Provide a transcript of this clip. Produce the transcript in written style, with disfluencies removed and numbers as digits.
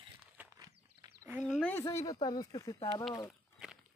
नहीं सही बता उसके सितारा।